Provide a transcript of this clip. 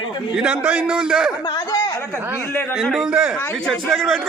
ఇదంతా హిందువులదే, హిందువులదే. మీ చర్చి దగ్గర పెట్టుకో.